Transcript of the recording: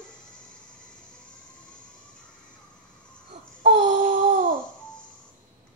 Oh!